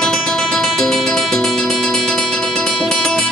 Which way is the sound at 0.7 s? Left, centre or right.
Centre.